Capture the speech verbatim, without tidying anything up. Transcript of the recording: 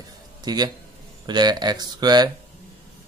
ठीक है, हो जाएगा एक्स स्क्वायर।